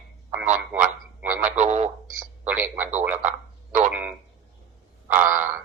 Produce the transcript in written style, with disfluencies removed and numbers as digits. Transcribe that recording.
คำนวณหวยมาดู ตัวเลขมาดูแล้วก็โดน